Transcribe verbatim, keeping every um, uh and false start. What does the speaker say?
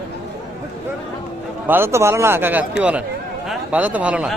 বাজার তো ভালো না কাকা, কি বলেন? বাজার তো ভালো না।